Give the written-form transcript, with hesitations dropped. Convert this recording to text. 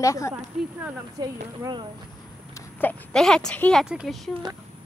If I see something, I'm tell you to run. He had took his shoes off.